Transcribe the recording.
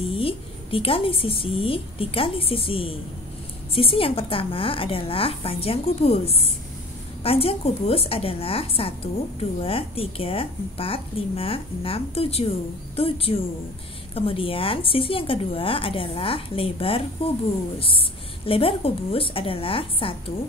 Dikali sisi dikali sisi. Sisi yang pertama adalah panjang kubus. Panjang kubus adalah 1, 2, 3, 4, 5, 6, 7. 7. Kemudian sisi yang kedua adalah lebar kubus. Lebar kubus adalah 1,